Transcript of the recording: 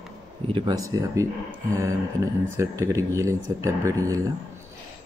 ඊට පස්සේ අපි මෙතන insert එකට ගිහලා, insert tab එකට ගිහලා.